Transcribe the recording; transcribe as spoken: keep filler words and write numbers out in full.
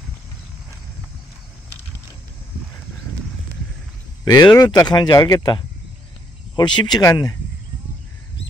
왜 어렵다 하는지 알겠다. 헐 쉽지가 않네.